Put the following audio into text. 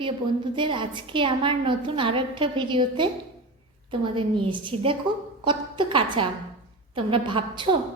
প্রিয় বন্ধুদের, আজকে আমার নতুন আরও একটা ভিডিওতে তোমাদের নিয়ে এসেছি। দেখো কত কাঁচা আম। তোমরা ভাবছো?